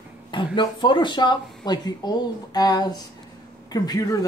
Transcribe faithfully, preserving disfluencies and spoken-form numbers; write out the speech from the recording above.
No, Photoshop, like the old ass computer.